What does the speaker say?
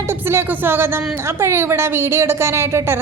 ടിപ്സിലേക്ക് സ്വാഗതം. അപ്പോഴേ ഇവിടെ വീഡിയോ എടുക്കാനായിട്ട്.